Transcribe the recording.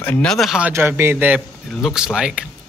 Another hard drive bay there, it looks like.